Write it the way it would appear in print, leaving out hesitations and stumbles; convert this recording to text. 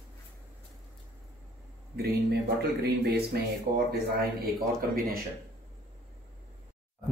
Green में bottle green base में एक और डिज़ाइन, एक और कॉम्बिनेशन।